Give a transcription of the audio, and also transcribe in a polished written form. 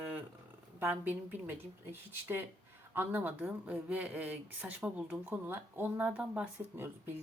Benim bilmediğim, hiç de anlamadığım ve saçma bulduğum konular, onlardan bahsetmiyoruz.